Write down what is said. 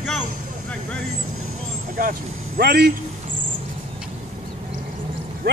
Go. Like, ready? I got you. Ready?